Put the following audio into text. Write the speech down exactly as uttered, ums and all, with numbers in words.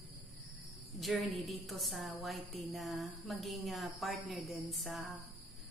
Journey dito sa Y T na maging uh, partner din sa